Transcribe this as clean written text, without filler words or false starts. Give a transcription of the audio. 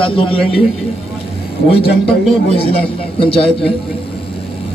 लोग लड़ लिए, वही जनपद में, वही जिला पंचायत में।